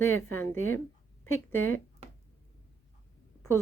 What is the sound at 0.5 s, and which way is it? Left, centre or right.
A woman's voice, left.